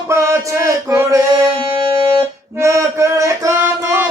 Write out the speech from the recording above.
पाछे कोड़े, नकळे कानो।